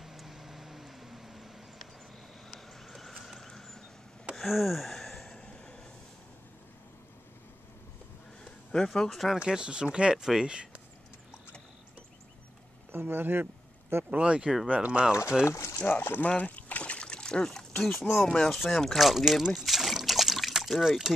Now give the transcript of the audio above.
There, folks, trying to catch some catfish. I'm out here up the lake here about a mile or two. Gosh almighty. There's two smallmouth Sam caught and gave me. They're 18.